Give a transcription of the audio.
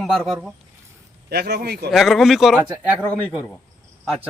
বার করবো। একরকমই করো। একরকমই করো। আচ্ছা, একরকমই করবো। আচ্ছা।